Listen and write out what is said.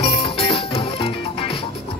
(no speech)